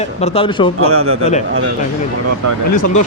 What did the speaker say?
ഭർത്താവിന്റെ ഷോപ്പ് അല്ലേ? വലിയ സന്തോഷം.